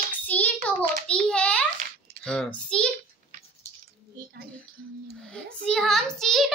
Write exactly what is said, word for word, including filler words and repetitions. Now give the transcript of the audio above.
एक सीट होती है। हाँ। सीट सी हम सीट।